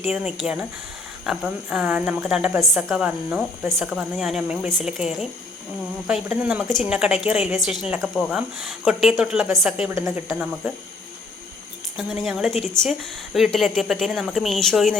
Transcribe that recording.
ചെയ്ത് നിൽക്കുകയാണ്. അപ്പം നമുക്ക് ദാണ്ട ബസ്സൊക്കെ വന്നു. ഞാനും അമ്മയും ബസ്സിൽ കയറി. അപ്പം ഇവിടുന്ന് നമുക്ക് ചിന്നക്കടയ്ക്ക് റെയിൽവേ സ്റ്റേഷനിലൊക്കെ പോകാം. കൊട്ടിയത്തോട്ടുള്ള ബസ്സൊക്കെ ഇവിടുന്ന് കിട്ടും നമുക്ക്. അങ്ങനെ ഞങ്ങൾ തിരിച്ച് വീട്ടിലെത്തിയപ്പോഴത്തേന് നമുക്ക് മീഷോയിൽ നിന്ന്.